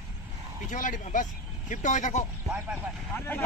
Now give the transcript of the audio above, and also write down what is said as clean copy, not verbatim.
पीछे वाला बस शिफ्ट हो इधर को।